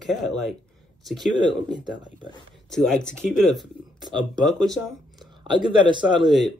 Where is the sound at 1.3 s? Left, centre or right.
Centre.